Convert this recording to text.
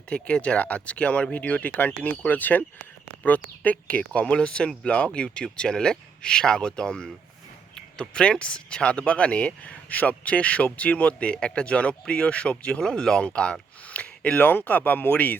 থেকে যারা আজকে আমার ভিডিওটি কন্টিনিউ করেছেন, প্রত্যেককে কমল হোসেন ব্লগ ইউটিউব চ্যানেলে স্বাগতম। তো ফ্রেন্ডস, ছাদ বাগানে সবচেয়ে সবজির মধ্যে একটা জনপ্রিয় সবজি হলো লঙ্কা। এই লঙ্কা বা মরিচ।